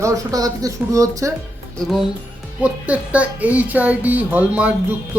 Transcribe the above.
1100 টাকা থেকে শুরু হচ্ছে এবং প্রত্যেকটা HID হলমার্কযুক্ত।